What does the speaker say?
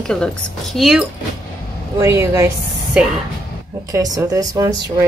It looks cute. What do you guys say? Okay, so this one's ready.